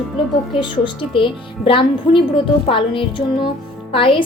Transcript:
শুক্লপক্ষের ষষ্ঠীতে ব্রাহ্মণী ব্রত পালনের জন্য পায়েস।